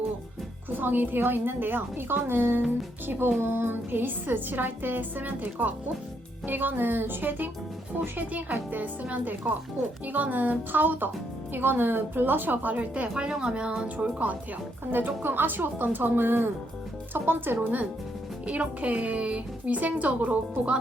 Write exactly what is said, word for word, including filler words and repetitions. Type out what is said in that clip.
구성이 되어 있는데요. 이거는 기본 베이스 칠할 때 쓰면 될 것 같고, 이거는 쉐딩, 코 쉐딩 할 때 쓰면 될 것 같고, 이거는 파우더, 이거는 블러셔 바를 때 활용하면 좋을 것 같아요. 근데 조금 아쉬웠던 점은 첫 번째로는 이렇게 위생적으로 보관